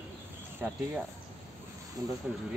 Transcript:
Jadi menurut penjuri.